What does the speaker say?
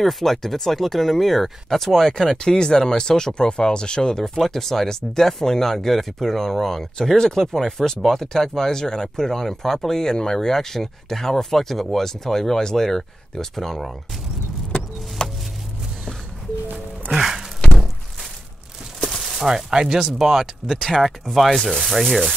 Reflective. It's like looking in a mirror. That's why I kind of tease that on my social profiles to show that the reflective side is definitely not good if you put it on wrong. So here's a clip when I first bought the TacVisor and I put it on improperly and my reaction to how reflective it was until I realized later that it was put on wrong. All right, I just bought the TacVisor right here.